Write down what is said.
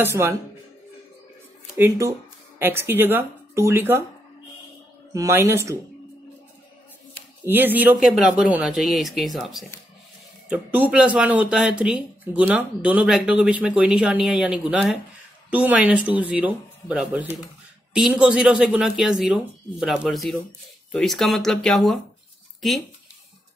1 into x की जगह 2 लिखा माइनस 2, ये 0 के बराबर होना चाहिए इसके हिसाब से। तो 2 प्लस 1 होता है 3, गुना, दोनों ब्रैकेटों के बीच में कोई निशान नहीं है यानी गुना है, 2 माइनस 2 0 बराबर 0। 3 को 0 से गुना किया 0 बराबर 0। तो इसका मतलब क्या हुआ कि